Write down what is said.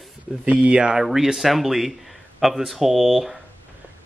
The reassembly of this whole